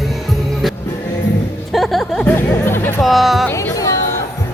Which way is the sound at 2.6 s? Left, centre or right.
Left.